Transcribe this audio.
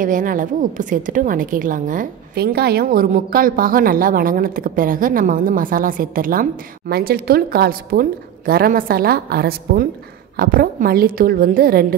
தேவையான அளவு உப்பு சேர்த்துட்டு வணக்கிக்கலாங்க. வெங்காயம் ஒரு முக்கால் பாகம் நல்லா வணங்கினதுக்கு பிறகு நம்ம வந்து மசாலா சேர்த்துடலாம். மஞ்சள் தூள் 1/4 ஸ்பூன், கரம் மசாலா 1/2 ஸ்பூன், அப்புறம் மல்லித்தூள் வந்து 2.